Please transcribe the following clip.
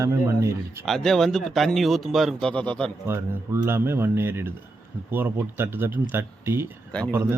எல்லாமே மண் ஏறிடுச்சு. அதே வந்து இப்போ தண்ணி ஊற்றும் பாருங்க, தொத்த தொத்தான்னு. பாருங்க, ஃபுல்லாமே மண் ஏறிடுது. பூரை போட்டு தட்டு தட்டுன்னு தட்டி அப்புறம் தான்.